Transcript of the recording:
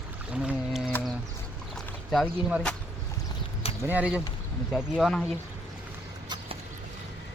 અને ચા આવી ગઈ છે મારે. બન્યા રહેજો, અમે ચા પીવાના છીએ.